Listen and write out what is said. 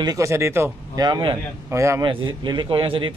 Liliko siya dito. Hayaan mo yan. O, hayaan mo yan. Liliko yan siya dito.